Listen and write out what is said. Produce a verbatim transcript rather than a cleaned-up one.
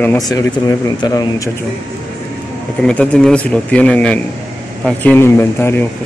Pero no sé, ahorita le voy a preguntar al muchacho. Porque me está entendiendo si lo tienen en, aquí en inventario.